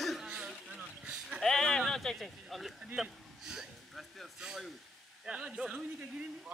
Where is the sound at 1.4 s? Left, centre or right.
Centre.